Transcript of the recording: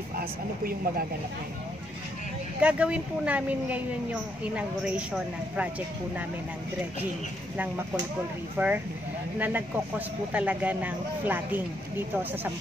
Us, ano po yung magaganap ngayon? Gagawin po namin ngayon yung inauguration ng project po namin ng dredging ng Macolcol River na nagko-cause po talaga ng flooding dito sa